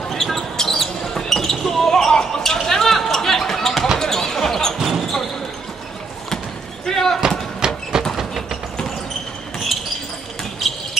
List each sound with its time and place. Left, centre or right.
0.1 s basketball bounce: centre
4.7 s basketball bounce: centre
6.9 s basketball bounce: centre
7.2 s horse: centre